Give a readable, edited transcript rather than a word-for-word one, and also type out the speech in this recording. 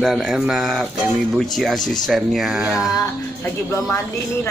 Dan enak. Ini Buci asistennya. Ya, lagi belum mandi nih.